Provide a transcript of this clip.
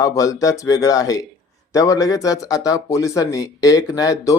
भलताच वेगळा आहे. त्यावर लगेचच आता पोलिसांनी एक नाही दोन.